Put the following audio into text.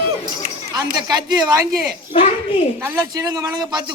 அந்த கத்தியை வாங்கி வாங்கி நல்ல சிணுங்க மணங்க 10.